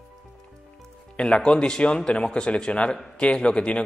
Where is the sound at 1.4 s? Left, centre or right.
Centre.